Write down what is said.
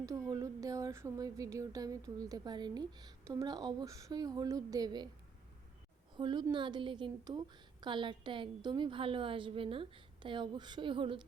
কিন্তু হলুদ দেওয়ার সময় ভিডিওটা আমি তুলতে পারিনি। তোমরা অবশ্যই হলুদ দেবে, হলুদ না দিলে কিন্তু কালারটা একদমই ভালো আসবে না, তাই অবশ্যই হলুদ।